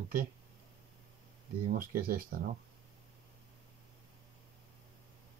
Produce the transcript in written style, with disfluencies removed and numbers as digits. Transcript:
Dijimos que es esta, ¿no?